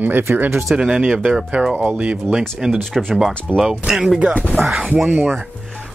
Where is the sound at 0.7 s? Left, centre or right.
Right.